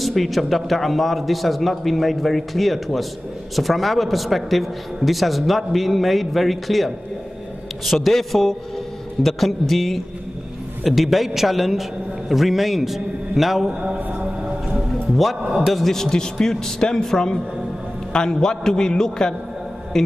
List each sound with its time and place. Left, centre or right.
0.0 s a man's voice: centre
14.2 s music: right
15.4 s a man's voice: centre
15.7 s a man's voice: centre